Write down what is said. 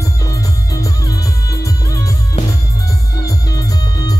(no speech)